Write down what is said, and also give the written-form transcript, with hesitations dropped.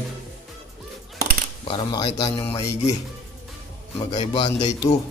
Para makita nyong maigi. Magkaiba ang day 2.